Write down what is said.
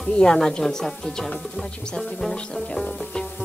Anacan, satqıycam. Gittim, açayım, satqıy, bana satqıy, bacım.